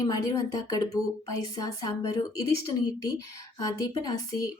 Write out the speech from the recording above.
ಮಾಡಿರುವಂಥ ಕಡುಬು, ಪಾಯಸ, ಸಾಂಬಾರು ಇದಿಷ್ಟನ್ನು ಇಟ್ಟು ದೀಪನ ಹಚ್ಚಿ.